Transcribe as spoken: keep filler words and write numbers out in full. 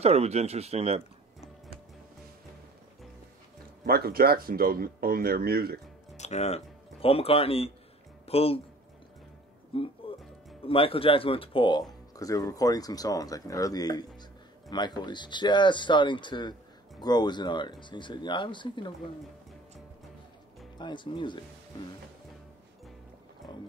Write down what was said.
I thought it was interesting that Michael Jackson doesn't own their music. Yeah. Paul McCartney pulled... Michael Jackson went to Paul because they were recording some songs like in the early eighties. Michael was just starting to grow as an artist. And he said, yeah, I was thinking of uh, buying some music. You know.